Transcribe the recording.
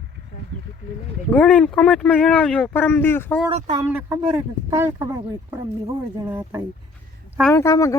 ગણીને કમેન્ટમાં જણાવજો. પરમ દિવસ 16 હતા, અમને ખબર જ નથી, કાંઈ ખબર પડી પરમ દિવસ 16 જણા હતા એ, કારણ કે આમાં.